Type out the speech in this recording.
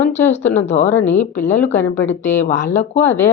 చేస్తున్న ధోరణి పిల్లలు కనిపెడితే వాళ్లకు అదే.